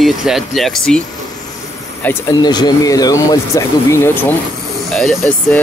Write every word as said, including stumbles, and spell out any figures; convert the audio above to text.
العد العكسي، حيث أن جميع العمال اتحدوا بيناتهم على أساس.